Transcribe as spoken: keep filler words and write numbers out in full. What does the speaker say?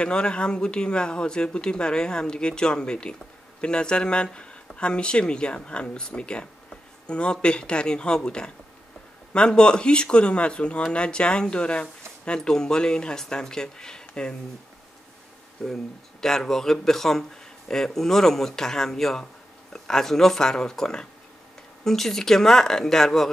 کنار هم بودیم و حاضر بودیم برای همدیگه جان بدیم. به نظر من، همیشه می‌گم، هنوز می‌گم، اونا بهترین ها بودن. من با هیچ کدوم از اونها نه جنگ دارم، نه دنبال این هستم که در واقع بخوام اونا رو متهم یا از اونا فرار کنم. اون چیزی که من در واقع.